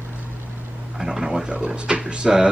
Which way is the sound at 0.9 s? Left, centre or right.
Centre.